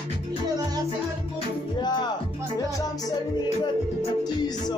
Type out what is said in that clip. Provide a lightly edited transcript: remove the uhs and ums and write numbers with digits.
Yeah, I say Alcom. Yeah, that's what I'm saying, we got teaser.